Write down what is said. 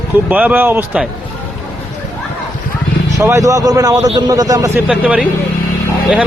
খুব ভয়াবহ অবস্থায়। সবাই দোয়া করবেন আমাদের জন্য, যাতে আমরা সেফ থাকতে পারি। এখানে।